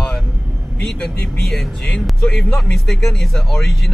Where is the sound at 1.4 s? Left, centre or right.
Centre.